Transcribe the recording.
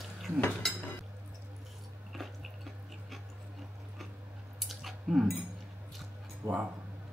Wow.